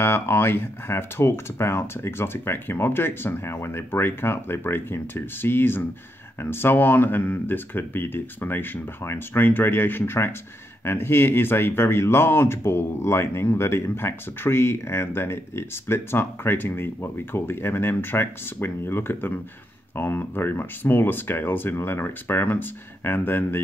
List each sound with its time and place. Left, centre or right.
0.0 s speech: left